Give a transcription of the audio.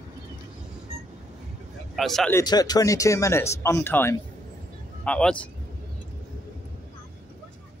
Exactly took 22 minutes on time. That was.